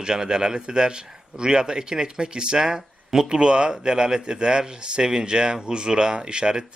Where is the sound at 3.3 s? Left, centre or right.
Right.